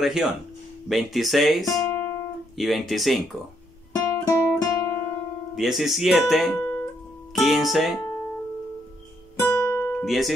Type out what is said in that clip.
Región, 26 y 25. 17, 15, 16.